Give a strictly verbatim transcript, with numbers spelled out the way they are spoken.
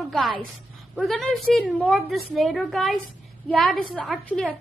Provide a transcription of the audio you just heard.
Guys. We're gonna see more of this later, guys. Yeah, this is actually a